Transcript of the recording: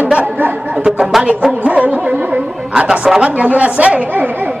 Dan untuk kembali unggul atas lawannya USA.